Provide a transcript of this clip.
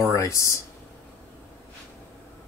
Rice.